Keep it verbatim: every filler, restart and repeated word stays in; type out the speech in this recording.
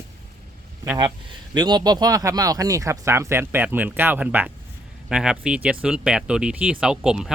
นะครับ หรืองบบ่พอครับมาเอาคันนี้ครับ สามแสนแปดหมื่นเก้าพัน บาท นะครับ ซี เจ็ดศูนย์แปด ตัวดีที่เสากลม